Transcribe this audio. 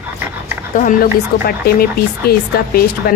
तो हम लोग इसको पट्टे में पीस के इसका पेस्ट बना।